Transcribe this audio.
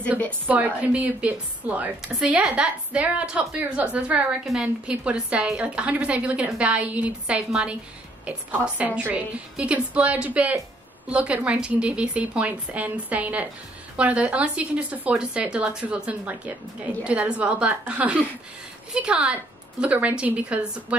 The boat can be a bit slow. So yeah, there are top 3 resorts. That's where I recommend people to stay. Like 100% if you're looking at value, you need to save money, it's Pop Century. If you can splurge a bit, look at renting DVC points and staying at one of those, unless you can just afford to stay at deluxe resorts and like, yeah, okay, do that as well. But if you can't, look at renting, because